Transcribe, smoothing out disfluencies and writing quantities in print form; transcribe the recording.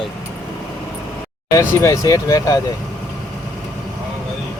હર્ષિભાઈ શેઠ બેઠા છે.